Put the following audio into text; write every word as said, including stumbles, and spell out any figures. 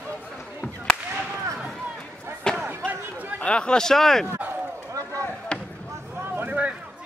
אחלה שיין!